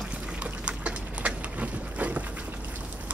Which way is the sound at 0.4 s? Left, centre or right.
Right.